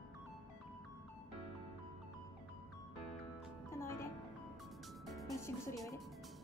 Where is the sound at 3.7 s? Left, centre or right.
Centre.